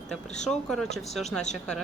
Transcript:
Та прийшов, короче, все ж наче хорошо.